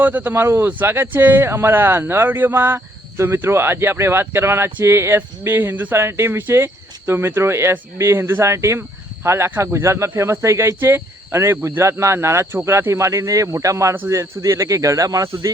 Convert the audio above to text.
તો તમારું સ્વાગત છે અમારા નવા વિડીયોમાં. તો મિત્રો, આજે આપણે વાત કરવાના છીએ એસબી હિન્દુસ્તાની ટીમ વિશે. તો મિત્રો, એસબી હિન્દુસ્તાની ટીમ હાલ આખા ગુજરાતમાં ફેમસ થઈ ગઈ છે અને ગુજરાતમાં નાના છોકરાથી માંડીને મોટા માણસ સુધી, એટલે કે ઘરડા માણસ સુધી.